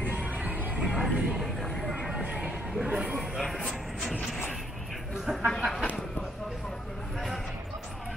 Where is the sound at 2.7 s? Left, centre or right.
Centre.